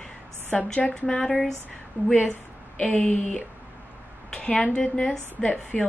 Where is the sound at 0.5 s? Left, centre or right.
Left.